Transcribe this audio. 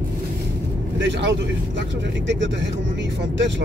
En deze auto is, laat ik zo zeggen, ik denk dat de hegemonie van Tesla.